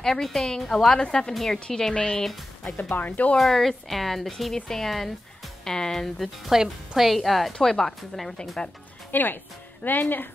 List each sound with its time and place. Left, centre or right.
0.0 s speech: centre
1.3 s speech: centre
2.8 s speech: left
3.3 s speech: centre
6.5 s a woman's voice: centre
7.1 s speech: centre
7.5 s speech: centre
9.1 s speech: left